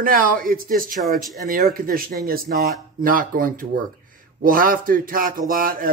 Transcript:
Now it's discharged and the air conditioning is not going to work. We'll have to tackle that.